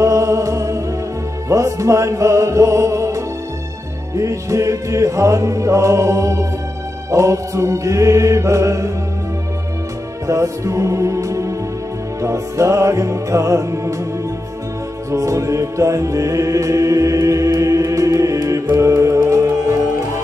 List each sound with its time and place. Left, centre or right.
0.0 s music: right
10.2 s music: right
15.0 s music: right